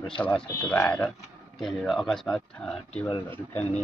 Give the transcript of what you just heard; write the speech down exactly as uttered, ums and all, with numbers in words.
सभासदहरू आएर त्यहाँनिर अकस्मात टेबलहरू फ्याँक्ने।